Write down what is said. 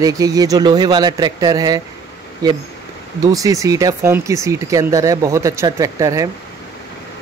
देखिए ये जो लोहे वाला ट्रैक्टर है, ये दूसरी सीट है, फोम की सीट के अंदर है, बहुत अच्छा ट्रैक्टर है।